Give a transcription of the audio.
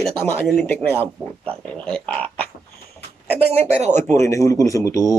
Pinatamaan yung lintik na yan, puta. Kaya, balik mo yung pera ko. Ay, puro, nahulog ko na sa motor.